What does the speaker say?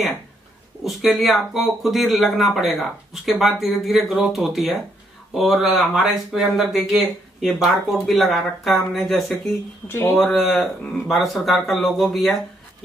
है, उसके लिए आपको खुद ही लगना पड़ेगा। उसके बाद धीरे धीरे ग्रोथ होती है। और हमारे इसके अंदर देखिए ये बार कोड भी लगा रखा है हमने, जैसे कि, और भारत सरकार का लोगो भी है।